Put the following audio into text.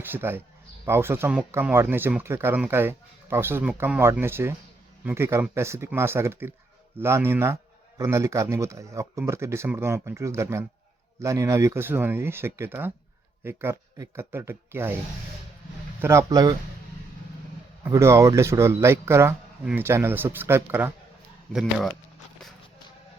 अपेक्षित आहे. पावसाचा मुक्काम वाढण्याचे मुख्य कारण काय? पावसाचा मुक्काम वाढण्याचे मुख्य कारण पॅसिफिक महासागरातील ला निना प्रणाली कारणीभूत आहे. ऑक्टोबर ते डिसेंबर 2025 दरम्यान ला निना विकसित होण्याची शक्यता 71% आहे. तर आपला व्हिडिओ आवडल्यास व्हिडिओ लाईक करा आणि चॅनलला सबस्क्राईब करा. धन्यवाद.